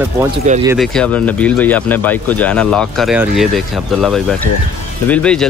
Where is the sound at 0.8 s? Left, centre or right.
Centre.